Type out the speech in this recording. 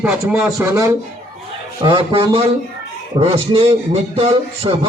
પાંચમા સોનલ, કોમલ, રોશની, મિત્તલ, શોભા.